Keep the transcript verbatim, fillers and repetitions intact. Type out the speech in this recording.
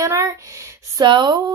Fan art. So